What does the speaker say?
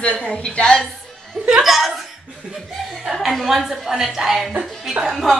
With her. He does. He does. And once upon a time, we come home.